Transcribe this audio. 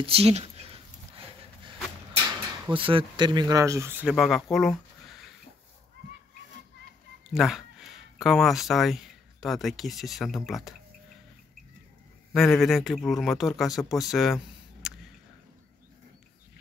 Țin. O să termin garajul și o să le bag acolo. Da, cam asta e toată chestia ce s-a întâmplat. Noi ne vedem în clipul următor ca să pot să